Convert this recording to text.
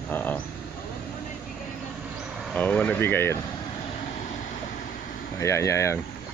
Oo. Oo, wala bigayin. Ayan, ayan, ayan.